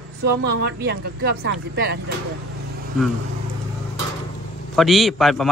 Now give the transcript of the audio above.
ຊົ່ວເມືອຮອດວຽງກໍເກືອບ 38 ອາທິດແລ້ວ. ພໍດີໄປປະມານ.